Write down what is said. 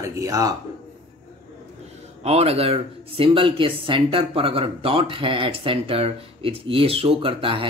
गया। और अगर सिंबल के सेंटर पर अगर डॉट है eight centre, ये शो करता है।